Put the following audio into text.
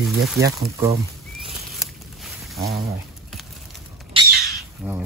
Vớt vát con cơm. Rồi. Rồi.